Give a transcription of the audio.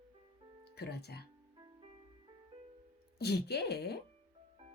그러자 이게?